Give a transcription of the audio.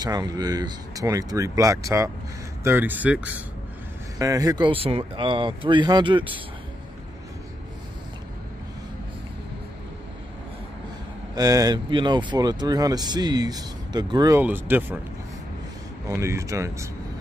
Challenger is 23 blacktop, 36. And here goes some 300s. And you know, for the 300Cs, the grill is different on these joints.